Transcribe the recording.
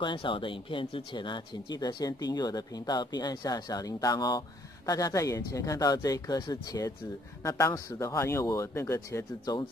观赏我的影片之前呢，请记得先订阅我的频道，并按下小铃铛哦。大家在眼前看到这一颗是茄子，那当时的话，因为我那个茄子种子。